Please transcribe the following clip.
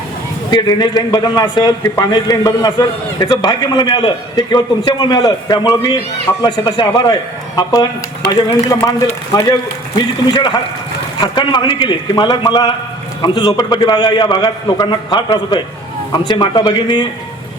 ते drainage line बदलणं असेल, ते पाण्याची लाईन बदलणं असेल, त्याचं भाग्य मला मिळालं, ते केवळ तुमच्यामुळे मिळालं. त्यामुळं मी आपला शतशः आभार आहे. आपण माझ्या विनंतीला मान दिला. मी जी तुमच्याकडे हक्काने मागणी केली की मला आमचं झोपडपट्टी भाग आहे, या भागात लोकांना फार त्रास होत आहे. आमचे माता भगिनी.